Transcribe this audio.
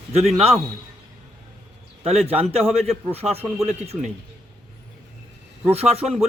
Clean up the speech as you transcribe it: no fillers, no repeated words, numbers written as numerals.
যদি না হয় তাহলে জানতে হবে যে প্রশাসন বলে কিছু নেই। প্রশাসন বলে।